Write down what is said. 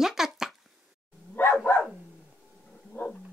なかった。